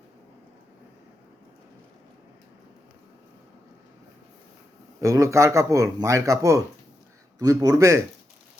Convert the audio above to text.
ওগুলো কার কাপড়? মায়ের কাপড়? তুমি পরবে?